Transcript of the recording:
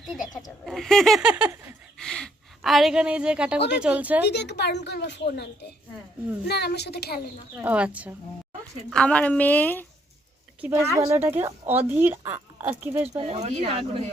দেখা যাবে। আর এখানে এই যে কাটাকুটি চলছে। দিদিকে বারণ করবে ফোন আনতে, না আমার সাথে খেলে না। ও আচ্ছা। আমার মেয়ে কি বেশ বলে ওটাকে, অধীর কি বেশ বলে?